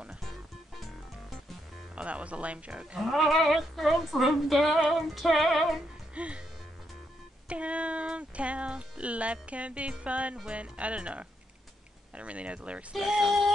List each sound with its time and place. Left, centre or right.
0.2 s music: centre
2.0 s speech: right
3.0 s speech: centre
6.1 s speech: right
7.4 s speech: right
12.9 s speech: centre